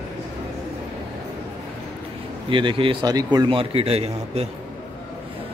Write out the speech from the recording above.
ये देखिए, ये सारी गोल्ड मार्केट है यहाँ पे।